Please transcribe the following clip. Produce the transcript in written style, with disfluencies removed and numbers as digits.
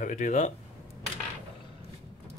How to do that.